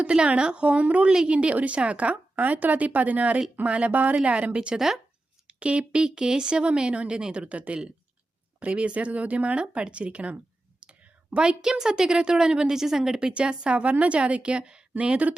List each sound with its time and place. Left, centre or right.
0.0 s speech: right
7.4 s speech: right